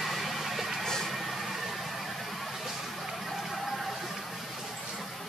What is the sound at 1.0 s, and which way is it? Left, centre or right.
Vehicle, centre.